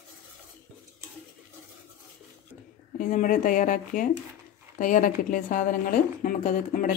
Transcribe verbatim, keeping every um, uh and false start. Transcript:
ഇനി നമ്മുടെ തയ്യാറാക്കിയ തയ്യാറാക്കിയിട്ടുള്ള സാധനങ്ങൾ നമുക്കത് നമ്മുടെ.